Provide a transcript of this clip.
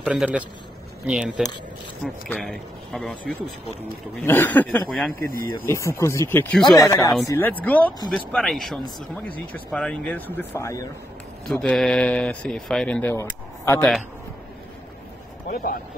Prenderle niente. Ok. Vabbè, ma su YouTube si può tutto, quindi puoi anche dirlo. E fu così che chiuso Vabbè, l'account. Ragazzi, let's go to the sparations. Come si dice sparare in inglese? To the fire. To the, sì, fire in the hole. A te. Quale parto?